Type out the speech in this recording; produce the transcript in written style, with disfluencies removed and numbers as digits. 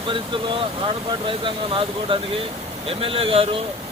పరిస్థితుల్లో రాళ్లపాడు రైతాంగాన్ని ఆదుకోవడానికి ఎమ్మెల్యే గారు